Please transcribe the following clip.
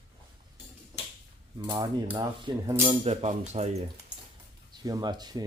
많이 낫긴 했는데 밤사이에 지금 아침.